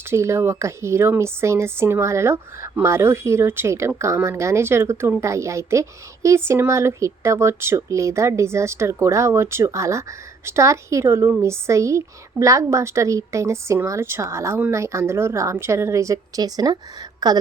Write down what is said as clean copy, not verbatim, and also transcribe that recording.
ఇండస్ట్రీలో ఒక hero miss అయిన సినిమాలలో మరో హీరో చేయటం కామన్గానే జరుగుతుంటాయి. అయితే ఈ సినిమాలు హిట్ అవ్వచ్చు లేదా డిజాస్టర్ కూడా అవ్వచ్చు. అలా స్టార్ హీరోలు మిస్ అయ్యి black buster hit అయిన సినిమాలు చాలా ఉన్నాయి. అందులో రామ్ చరణ్ రిజెక్ట్ చేసిన కథ.